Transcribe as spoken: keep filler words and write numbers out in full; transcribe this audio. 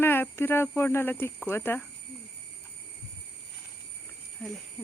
ಪಿರ ಪೋಂಡಲ ತಿಕ್ಕು ಅತ. ಅಲೆ.